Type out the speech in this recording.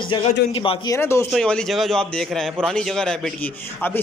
जगह जो इनकी बाकी है ना दोस्तों, ये वाली जगह जो आप देख रहे हैं, पुरानी जगह रैबिट की, अब।